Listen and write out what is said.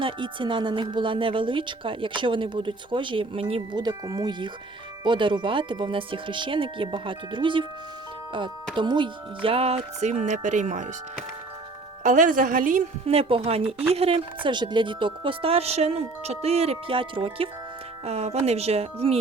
І ціна на них була невеличка. Якщо вони будуть схожі, мені буде кому їх подарувати, бо в нас є хрещеник, є багато друзів, тому я цим не переймаюсь. Але взагалі непогані ігри, це вже для діток постарше, ну, 4-5 років. Вони вже вміють.